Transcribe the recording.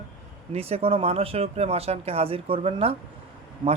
নিচে কোনো মানুষের উপরে মাসানকে হাজির করবেন না।